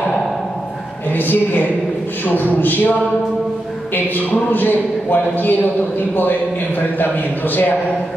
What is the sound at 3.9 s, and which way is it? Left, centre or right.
A man's voice, left.